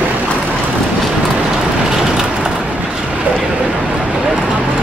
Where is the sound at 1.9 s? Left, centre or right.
Centre.